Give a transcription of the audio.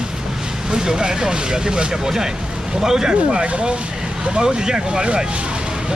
阮小可来做事啊，这无人食无啥，500块钱，500来，500，500块一只，500你来。